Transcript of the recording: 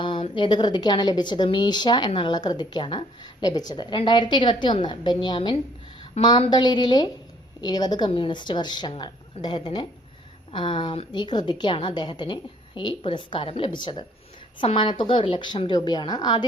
ഏത് കൃതിക്കാണ് ലഭിച്ചത്? മീശ എന്നുള്ള കൃതിക്കാണ് ലഭിച്ചത്. 2021 ബെന്യാമിൻ മാന്തളിരിലെ 20 കമ്മ്യൂണിസ്റ്റ് വർഷങ്ങൾ, അദ്ദേഹത്തിന് ഈ കൃതിക്കാണ് അദ്ദേഹത്തിന് ഈ പുരസ്കാരം ലഭിച്ചത്. സമ്മാനത്തുക 1 ലക്ഷം രൂപയാണ്. ആദ്യ